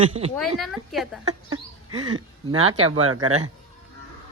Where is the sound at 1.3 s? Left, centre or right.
Right.